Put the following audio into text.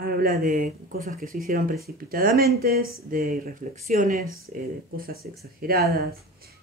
Habla de cosas que se hicieron precipitadamente, de irreflexiones, de cosas exageradas.